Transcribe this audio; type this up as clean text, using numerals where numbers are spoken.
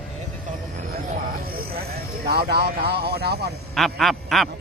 ดาวดาวดาวเอาดาวก่อน Up up up.